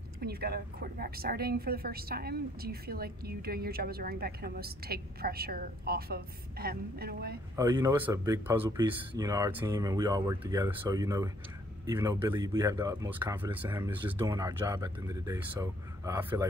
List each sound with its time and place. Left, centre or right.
0.2 s a woman's voice: right
7.5 s speech: centre